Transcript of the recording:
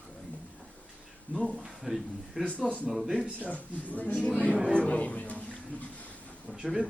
Амінь. Ну, рідні, Христос народився. Очевидно.